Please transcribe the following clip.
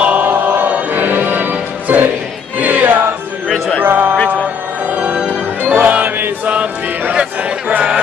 Take me out to Ridgeway. Ridgeway. Buy me some peanuts and crackers.